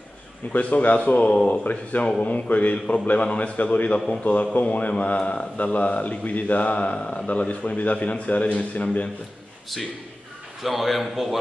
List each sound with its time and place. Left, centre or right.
0.5 s a man's voice: left
10.6 s a man's voice: centre